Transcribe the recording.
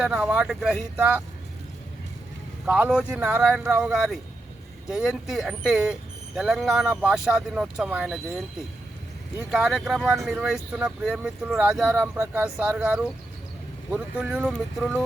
Award గ్రహీత కాళోజీ నారాయణరావు గారి జయంతి అంటే తెలంగాణ భాషా దినోత్సవం ఆయన జయంతి. ఈ కార్యక్రమాన్ని నిర్వహిస్తున్న ప్రియమిత్రులు రాజారాం ప్రకాష్ సార్ గారు, గురుతుల్యులు, మిత్రులు.